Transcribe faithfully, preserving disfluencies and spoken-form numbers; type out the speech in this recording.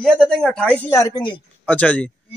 ये दे देंगे अट्ठाईस हजार रुपये की। अच्छा जी।